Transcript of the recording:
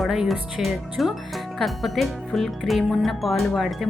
కూడా యూస్ చేయొచ్చు. కాకపోతే ఫుల్ క్రీమ్ ఉన్న పాలు వాడితే.